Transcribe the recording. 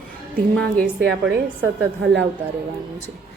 ધીમા ગેસે આપણે સતત હલાવતા રહેવાનું છે.